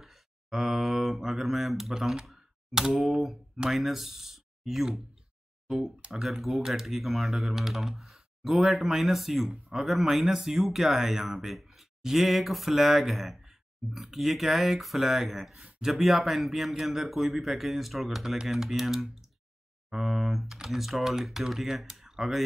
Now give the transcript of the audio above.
अगर मैं बताऊं गो -u, तो अगर गो गेट की कमांड अगर मैं बताऊं गो गेट -u, अगर -u क्या है यहाँ पे, ये एक फ्लैग है। ये क्या है, एक फ्लैग है। जब भी आप npm के अंदर कोई भी पैकेज इंस्टॉल करते हो, like npm install लिखते हो, ठीक है, अगर।